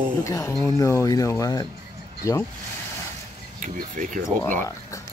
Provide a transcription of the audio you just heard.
Look at. Oh no, you know what? Young? Could be a faker. I hope not.